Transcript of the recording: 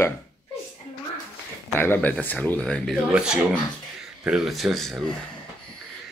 Dai, vabbè, ti saluta, dai, per educazione. Per educazione si saluta.